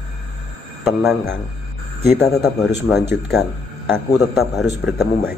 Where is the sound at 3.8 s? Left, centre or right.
Centre.